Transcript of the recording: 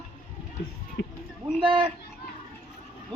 ಮುಂದೆ.